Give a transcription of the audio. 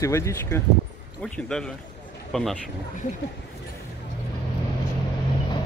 И водичка очень даже по-нашему.